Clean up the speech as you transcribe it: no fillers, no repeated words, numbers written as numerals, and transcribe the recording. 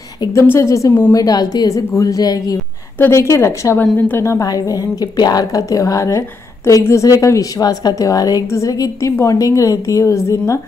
एकदम से जैसे मुंह में डालती है ऐसे घुल जाएगी। तो देखिए रक्षाबंधन तो ना भाई बहन के प्यार का त्यौहार है, तो एक दूसरे का विश्वास का त्यौहार है, एक दूसरे की इतनी बॉन्डिंग रहती है उस दिन ना।